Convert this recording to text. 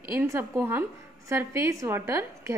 इन सबको हम surface water कहते।